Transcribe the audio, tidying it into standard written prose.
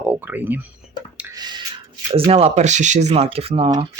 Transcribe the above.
Україні! Зняла перші шість знаків на